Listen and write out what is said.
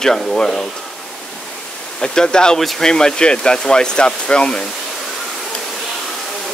Jungle World. I thought that was pretty much it. That's why I stopped filming.